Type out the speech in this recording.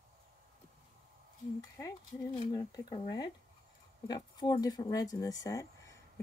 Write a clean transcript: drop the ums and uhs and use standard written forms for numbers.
Okay, and I'm going to pick a red. I've got 4 different reds in this set.